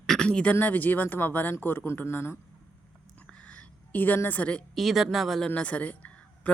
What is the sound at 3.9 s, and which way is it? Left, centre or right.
Speech, left.